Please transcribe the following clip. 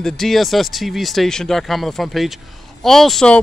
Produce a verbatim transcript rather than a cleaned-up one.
The D S S T V station dot com on the front page. Also,